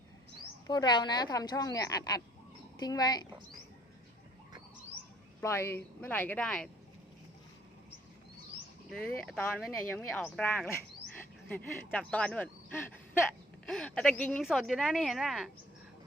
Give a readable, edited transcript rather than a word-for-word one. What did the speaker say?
พวกเรานะทำช่องเนี่ยอัดอัด ทิ้งไว้ ปล่อยเมื่อไหร่ก็ได้ หรือตอนไว้เนี่ยยังไม่ออกรากเลย จับตอนหมด แต่กิ่งยังสดอยู่นะนี่เห็นไหม?